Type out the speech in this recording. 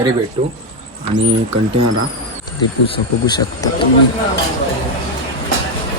घरी भेटू आणि कंटिन्यू राहा. ते बघू शकता तुम्ही.